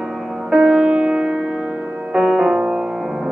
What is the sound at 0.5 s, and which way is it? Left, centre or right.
Music, centre.